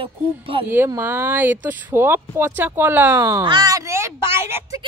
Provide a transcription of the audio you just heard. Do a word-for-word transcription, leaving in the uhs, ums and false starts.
খুব ভালো। এ মা, এ তো সব পচা কলা। আরে বাইরের থেকে।